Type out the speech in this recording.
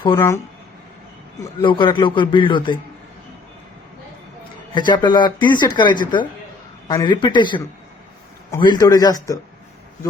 Forearm लवकरात लवकर build होते. ह्याचे आपल्याला तीन सेट करायचे तर आणि रिपिटेशन होईल तेवढे जास्त. जो.